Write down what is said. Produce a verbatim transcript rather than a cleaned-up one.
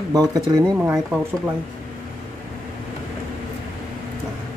Baut kecil ini mengait power supply. Nah,